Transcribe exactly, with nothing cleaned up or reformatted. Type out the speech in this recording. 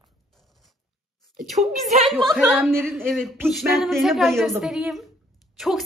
Çok güzel. Yok, kalemlerin evet pigmentlerine Uçlarını tekrar bayıldım. göstereyim. Çok.